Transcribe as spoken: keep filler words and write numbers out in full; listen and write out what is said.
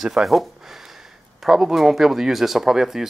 If I hope, probably won't be able to use this. I'll probably have to use